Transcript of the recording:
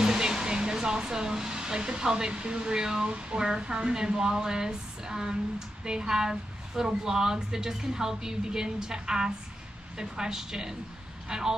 A big thing. There's also like the Pelvic Guru or Herman and Wallace. They have little blogs that just can help you begin to ask the question. And all.